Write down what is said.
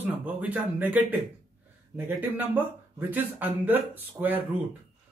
Number which are negative, negative number which is under square root.